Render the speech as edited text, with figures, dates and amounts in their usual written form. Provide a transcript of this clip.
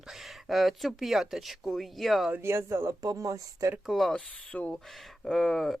Цю п'яточку я в'язала по майстер-класу.